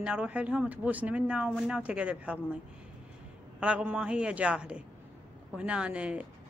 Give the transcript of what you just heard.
أروح لهم تبوسني منا ومنا وتقعد بحضني رغم ما هي جاهلة. وهنا أنا.